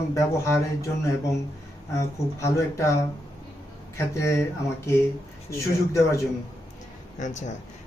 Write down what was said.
ব্যবহারের জন্য এবং খুব ভালো একটা ক্ষেত্রে আমাকে সুযোগ দেওয়ার জন্য। আচ্ছা।